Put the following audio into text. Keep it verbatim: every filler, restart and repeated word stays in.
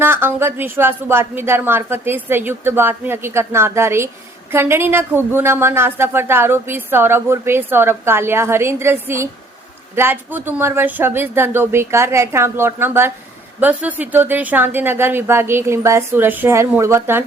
અંગત વિશ્વાસુ બાતમીદાર મારફતે સંયુક્ત બાતમી હકીકતના આધારે ખંડણીના ગુનામાં નાસતા ફરતા આરોપી સૌરભ ઉર્ફે સૌરભ કાલિયા હરેન્દ્રસિંહ રાજપૂત, ઉંમર વર્ષ છવ્વીસ, ધંધો બેકાર, રહેઠાણ પ્લોટ નંબર બસો સિત્તોતેર, શાંતિનગર, વિભાગ એક, લિંબાયત, સુરત શહેર, મૂળ વતન.